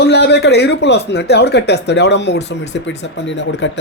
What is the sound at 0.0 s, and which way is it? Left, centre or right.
Speech, left.